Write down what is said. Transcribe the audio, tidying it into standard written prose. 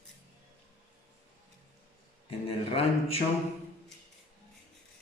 En el rancho.